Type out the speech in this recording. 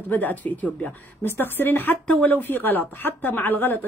بدأت في إثيوبيا. مستخسرين حتى ولو في غلط، حتى مع الغلط.